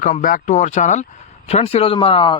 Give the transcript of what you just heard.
Welcome back to our channel. Friends, ఈరోజు మన